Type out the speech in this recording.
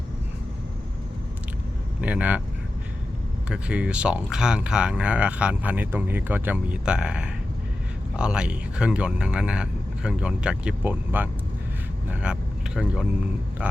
เนี่ยนะ ก็คือสองข้างทางนะฮะอาคารพาณิชย์ตรงนี้ก็จะมีแต่ อะไรเครื่องยนต์ทั้งนั้นนะฮะเครื่องยนต์จากญี่ปุ่นบ้าง นะครับ เครื่องยนต์